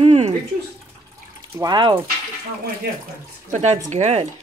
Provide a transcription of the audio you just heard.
Grape juice? Wow. It's not wine yet, but it's But that's good.